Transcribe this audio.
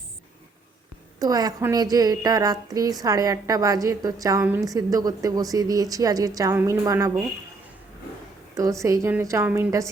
তো এখন এই যে এটা রাত্রি 8:30 বাজে, তো চাউমিন সিদ্ধ করতে বসিয়ে দিয়েছি। আজকে চাউমিন বানাবো, তো সেই জন্য চাউমিনটা।